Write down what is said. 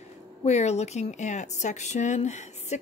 We are looking at section